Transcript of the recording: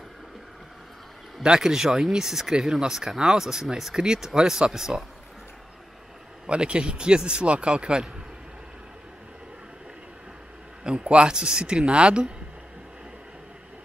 Dá aquele joinha e se inscrever no nosso canal, se você não é inscrito. Olha só, pessoal. Olha aqui a riqueza desse local aqui, olha. É um quartzo citrinado.